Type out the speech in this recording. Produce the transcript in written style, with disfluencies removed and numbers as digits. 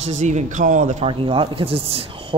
This is even called the parking lot because it's